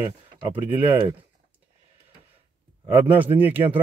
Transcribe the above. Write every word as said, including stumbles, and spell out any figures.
Определяет. Однажды некий антрополог